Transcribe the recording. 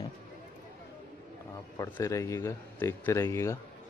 आप पढ़ते रहिएगा, देखते रहिएगा।